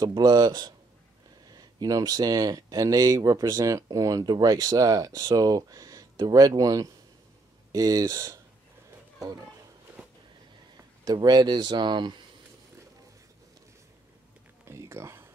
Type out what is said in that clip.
The Bloodz. You know what I'm saying? And they represent on the right side. So the red one is, hold on. The red is, there you go.